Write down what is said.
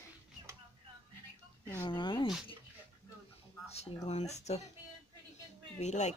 All right. She wants to be like.